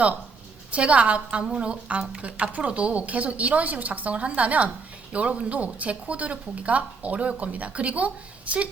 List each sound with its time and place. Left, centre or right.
0.7 s a woman's voice: right